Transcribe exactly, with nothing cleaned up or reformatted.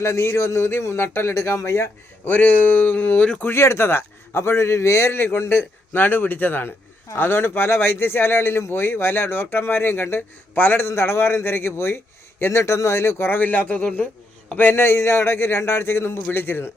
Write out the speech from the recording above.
അല്ല, നീര് വന്ന് ഊതി നട്ടെല്ലെടുക്കാൻ വയ്യ. ഒരു ഒരു കുഴിയെടുത്തതാ. അപ്പോഴൊരു വേരിൽ കൊണ്ട് നടു പിടിച്ചതാണ്. അതുകൊണ്ട് പല വൈദ്യശാലകളിലും പോയി, പല ഡോക്ടർമാരെയും കണ്ട്, പലയിടത്തും തടവാറേയും തിരക്കി പോയി. എന്നിട്ടൊന്നും അതിൽ കുറവില്ലാത്തതുകൊണ്ട് അപ്പോൾ എന്നെ ഇതിനിടയ്ക്ക് രണ്ടാഴ്ചയ്ക്ക് മുമ്പ് വിളിച്ചിരുന്നു.